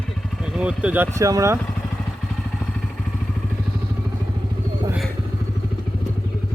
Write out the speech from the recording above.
এই মুহূর্তে যাচ্ছি আমরা।